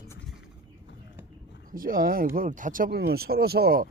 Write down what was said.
그죠? 그걸 다쳐버리면 서로서로.